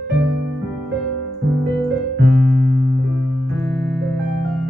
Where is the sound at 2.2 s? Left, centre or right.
Right.